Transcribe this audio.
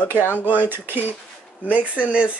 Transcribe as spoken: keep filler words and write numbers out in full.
Okay, I'm going to keep mixing this.